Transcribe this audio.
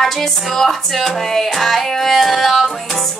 I just walked away. I will always.